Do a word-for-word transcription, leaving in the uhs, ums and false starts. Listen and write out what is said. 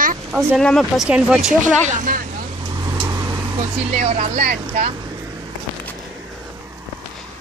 On se donne la main parce qu'il y a une voiture là. La mano? Così Leo rallenta.